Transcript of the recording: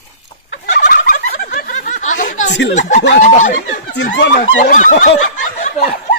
Chil puan bang, chil puan bang pawt.